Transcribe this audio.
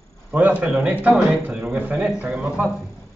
Puedo hacerlo en esta o en esta. Yo lo voy a hacer en esta, que es más fácil.